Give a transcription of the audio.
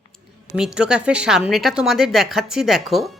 মিত্র ক্যাফের সামনেটা তোমাদের দেখাচ্ছি, দেখো।